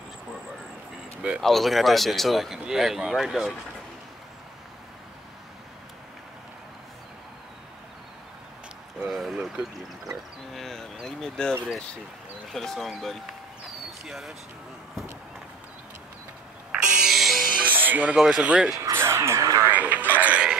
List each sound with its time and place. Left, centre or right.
1.4 s speech: centre
9.1 s speech: centre
10.5 s a sound: centre
11.1 s speech: centre
12.5 s speech: centre
16.7 s music: centre
17.6 s music: right
18.1 s speech: centre
18.8 s a sound: right
19.6 s a sound: right